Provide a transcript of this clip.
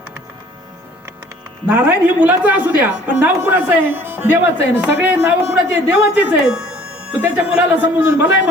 नारायण हे मुलाचं असू द्या, पण नाव कुणाचं आहे? देवाचं आहे ना. सगळे नाव कुणाचे? देवाचेच आहेत. तो त्याच्या मुलाला समजून भलाय.